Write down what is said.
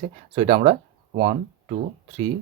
So এটা আমরা 1 2 3।